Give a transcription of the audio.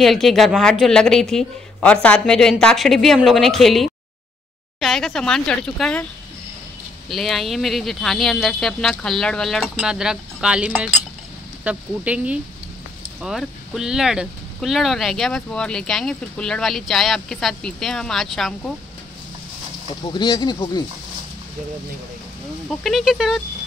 हल्की गर्माहट जो लग रही थी और साथ में जो अंताक्षरी भी हम लोगों ने खेली। चाय का सामान चढ़ चुका है, ले आई है मेरी जेठानी अंदर से अपना खल्लड़ वल्लड़, उसमें अदरक काली मिर्च सब कूटेंगी और कुल्लड़ और रह गया बस, वो और लेके आएंगे, फिर कुल्लड़ वाली चाय आपके साथ पीते हैं हम आज शाम को। और फूकनी है कि नहीं फूकनी? जरूरत नहीं पड़ेगी। फूकने की जरूरत।